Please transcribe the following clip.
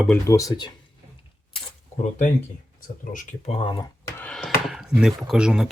Кабель досить коротенький, це трошки погано. Не покажу на.